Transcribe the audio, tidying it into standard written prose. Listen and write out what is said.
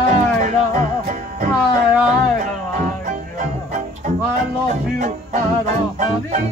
Ida, I idolize you. I love you, Ida, honey.